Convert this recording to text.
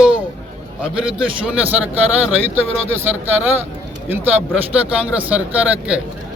ಅಭಿವೃದ್ಧಿ ಶೂನ್ಯ ಸರ್ಕಾರ, ರೈತ ವಿರೋಧಿ ಸರ್ಕಾರ, ಇಂಥ ಭ್ರಷ್ಟ ಕಾಂಗ್ರೆಸ್ ಸರ್ಕಾರಕ್ಕೆ.